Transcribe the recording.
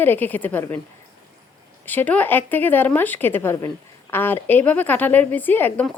রেখে খেতে পারবেন, সেটাও 1 থেকে 1.5 মাস খেতে পারবেন। আর এইভাবে কাঁঠালের বিচি একদম।